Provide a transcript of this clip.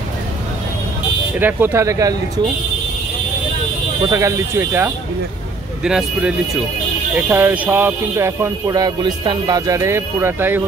এটা কোথাকার লিচু? কোথাকার লিচু এটা? দিনাজপুরের লিচু। এখানে সব কিন্তু এখন পুরা গুলিস্তান বাজারে পুরাটাই।